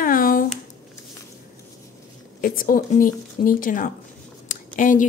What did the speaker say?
Now it's all neatened up, and you